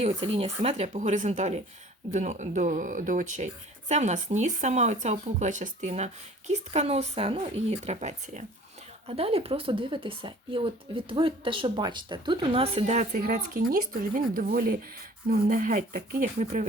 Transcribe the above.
Оця лінія симетрія по горизонталі до очей. Це в нас ніс, сама оця опукла частина, кістка носа, ну і трапеція. А далі просто дивитеся і от відтворюєте те, що бачите. Тут у нас іде цей грецький ніс, тож він доволі, ну, не геть такий, як ми привикли.